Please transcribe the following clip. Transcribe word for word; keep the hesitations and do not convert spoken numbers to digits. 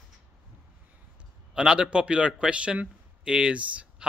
Another popular question is